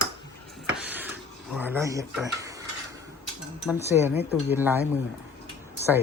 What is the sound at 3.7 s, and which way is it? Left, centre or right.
Speech, centre.